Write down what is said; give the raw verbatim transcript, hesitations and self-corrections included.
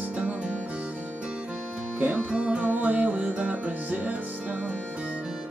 Can't pull away without resistance.